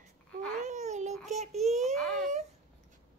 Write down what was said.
Wow, look at you.